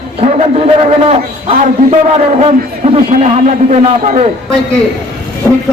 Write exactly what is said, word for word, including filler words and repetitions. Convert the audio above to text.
সরকার দেওয়ার জন্য আর দ্বিতীয়বার এরকম প্রতিষ্ঠানে হামলা দিতে না পারে। সবাইকে।